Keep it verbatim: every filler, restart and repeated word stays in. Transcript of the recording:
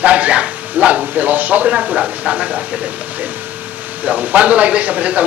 Ya la luz de lo sobrenatural, está en la gracia de Dios, ¿eh? Pero aun cuando la Iglesia presenta